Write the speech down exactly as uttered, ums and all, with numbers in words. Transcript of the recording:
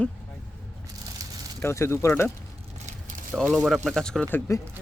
এটা হচ্ছে দুপাট্টাটা, all over আপনার কাজ করা থাকবে।